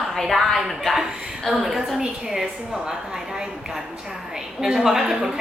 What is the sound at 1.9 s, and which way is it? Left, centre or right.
A woman's voice, centre.